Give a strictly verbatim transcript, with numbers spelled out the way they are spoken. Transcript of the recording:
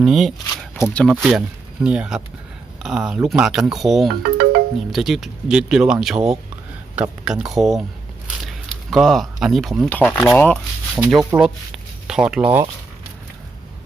นี้ผมจะมาเปลี่ยนเนี่ยครับ ลูกหมากกันโคลง นี่มันจะยึดยึดอยู่ระหว่างโช้ค กับกันโคลง ก็อันนี้ผมถอดล้อ ผมยกรถ ถอดล้อ